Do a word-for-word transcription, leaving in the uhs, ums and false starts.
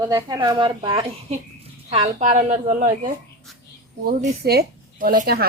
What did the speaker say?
তো দেখেন আমার ভাই খাল পাড়ানোর জন্য ওই যে ফুল দিছে, অনেকে।